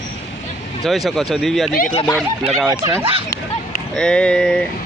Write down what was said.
જોઈ શકો છો દિવ્યાજી કેટલા દોડ લગાવે છે. એ.